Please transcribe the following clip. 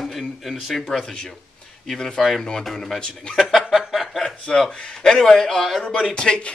In the same breath as you, even if I am the one doing the mentioning. So anyway, everybody take care.